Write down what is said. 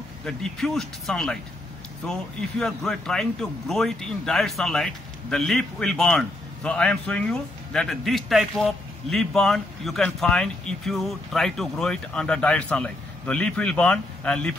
The diffused sunlight. So if you are trying to grow it in direct sunlight, the leaf will burn. So I am showing you that this type of leaf burn you can find if you try to grow it under direct sunlight. The leaf will burn and leaf